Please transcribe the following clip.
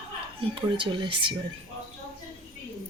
করে চলে এসেছি বাড়ি।